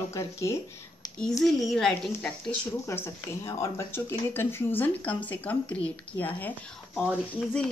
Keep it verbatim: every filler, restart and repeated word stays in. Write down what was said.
करके easily writing practice शुरू कर सकते हैं और बच्चों के लिए कन्फ्यूज़न कम से कम क्रिएट किया है और इजीली।